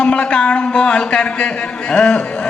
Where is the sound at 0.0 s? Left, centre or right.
Centre.